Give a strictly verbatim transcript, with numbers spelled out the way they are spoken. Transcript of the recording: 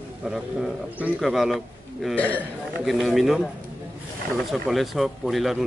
Odok appíng kebalok gene minom odok college sok porila.